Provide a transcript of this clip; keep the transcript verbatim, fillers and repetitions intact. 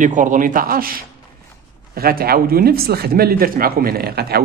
Les coordonnées تاع H، غتعاودوا نفس الخدمة اللي درت معكم هنايا، غتعاودوا.